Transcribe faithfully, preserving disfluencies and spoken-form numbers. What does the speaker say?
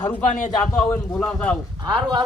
હરુપાને જાતો આવું ને બોલાવતા આવું. હારું હારું.